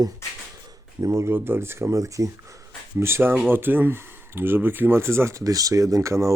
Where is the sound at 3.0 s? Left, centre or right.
Right.